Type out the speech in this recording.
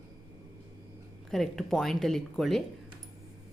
Correct ಪಾಯಿಂಟಲ್ಲಿ ಇಟ್ಕೊಳ್ಳಿ.